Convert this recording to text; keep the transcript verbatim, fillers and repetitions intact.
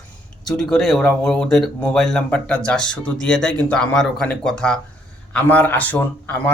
চুরি করে ওরা ওদের মোবাইল নাম্বারটা যার শুধু দিয়ে দেয়, কিন্তু আমার ওখানে কথা, আমার আসন, আমার।